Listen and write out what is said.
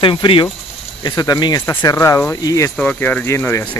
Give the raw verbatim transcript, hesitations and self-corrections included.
En frío, eso también está cerrado y esto va a quedar lleno de aceite.